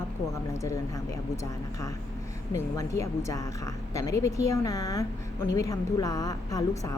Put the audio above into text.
อบครัวกำลังจะเดินทางไปอาบูจานะคะ1 วันที่อาบูจาค่ะ แต่ไม่ได้ไปเที่ยวนะ วันนี้ไปทำธุระพาลูกสาว